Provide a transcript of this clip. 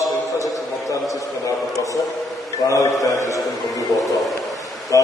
Infrastructure మొత్తాన్ని చేసుకుని రావడం కోసం ప్రణాళిక తయారు చేసుకుని ముందుకు పోతాం.